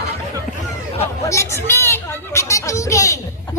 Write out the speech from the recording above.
लक्ष्मी, आता तू घे.